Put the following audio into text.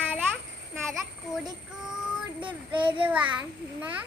നര കൂടി കൂടി വരുവാണ്.